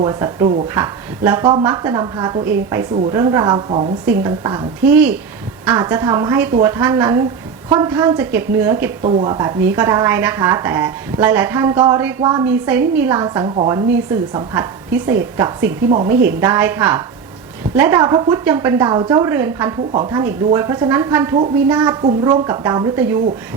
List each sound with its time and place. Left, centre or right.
0.0 s a woman's voice: centre